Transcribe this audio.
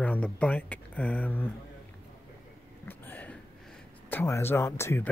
Around the bike, tyres aren't too